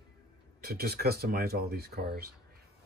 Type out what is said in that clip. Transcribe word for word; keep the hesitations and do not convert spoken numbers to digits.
to just customize all these cars.